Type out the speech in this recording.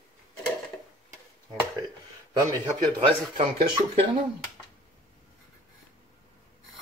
Okay, dann ich habe hier 30 Gramm Cashewkerne.